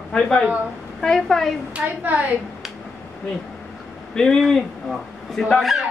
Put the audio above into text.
High five. High five. High five. Me. Me, me, me. Oh. Sit down.